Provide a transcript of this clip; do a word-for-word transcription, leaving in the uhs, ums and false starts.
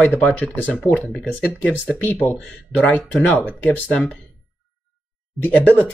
The budget is important, because it gives the people the right to know. It gives them the ability.